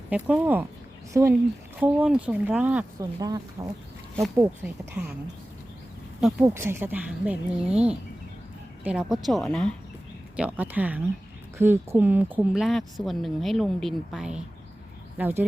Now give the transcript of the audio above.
แล้วก็ส่วนโคนส่วนรากเขา เราปลูกใส่กระถาง เราปลูกใส่กระถางแบบนี้ แต่เราก็เจาะนะ เจาะกระถาง คือคุมรากส่วนหนึ่งให้ลงดินไป เราจะ